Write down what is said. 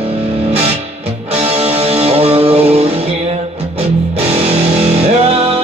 On the road again. There.